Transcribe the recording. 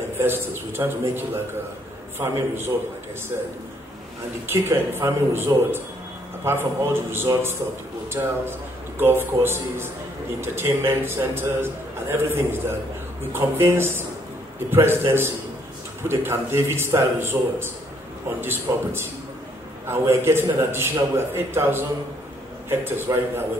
Investors. We're trying to make it like a farming resort, like I said. And the kicker in the farming resort, apart from all the resort stuff, the hotels, the golf courses, the entertainment centers, and everything, is that we convinced the presidency to put a Camp David style resort on this property. And we're getting an additional, we have 8,000 hectares right now. We're